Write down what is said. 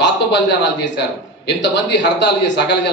ఆత్మ బలిదానాలు చేశారు, ఎంతమంది హర్తాలు చేసి సకల.